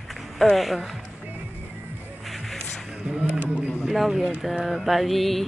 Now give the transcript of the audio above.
Now we are at the Bali.